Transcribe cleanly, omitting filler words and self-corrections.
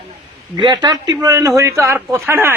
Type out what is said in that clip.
Greater Tripuraland হয়ে তো আর কথা নাই।